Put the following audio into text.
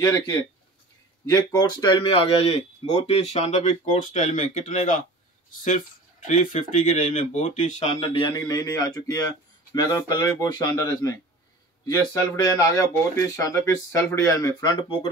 ये देखिए, ये कोट स्टाइल में आ गया, ये बहुत ही शानदार भी कोट स्टाइल में। कितने का? सिर्फ 350 की रेंज में। बहुत ही शानदार डिजाइनिंग नई नई आ चुकी है। मैं कहूँ कलर भी बहुत शानदार है इसमें। ये सेल्फ डिजाइन आ गया, बहुत ही शानदार piece self design में, फ्रंट पॉकेट।